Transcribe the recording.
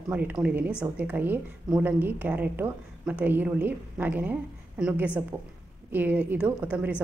ಮಾಡಿ ಇಟ್ಕೊಂಡಿದ್ದೀನಿ. ಸೌತೆಕಾಯಿ, ಮೂಲಂಗಿ, ಕ್ಯಾರೆಟು ಮತ್ತು ಈರುಳ್ಳಿ, ಹಾಗೆಯೇ ನುಗ್ಗೆ ಸೊಪ್ಪು, ಇದು ಕೊತ್ತಂಬರಿ ಸೊಪ್ಪು.